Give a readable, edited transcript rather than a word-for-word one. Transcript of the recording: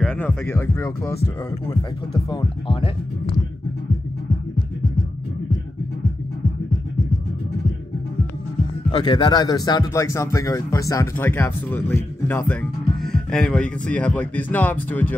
I don't know if I get like real close to, or if I put the phone on it. Okay, that either sounded like something or sounded like absolutely nothing. Anyway, you can see you have like these knobs to adjust.